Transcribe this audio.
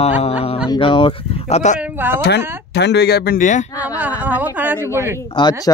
हाँ, गाँव। आता ठंड ह्वे गया पिंडी है? हाँ, हवा खाणा सी बोली। अच्छा।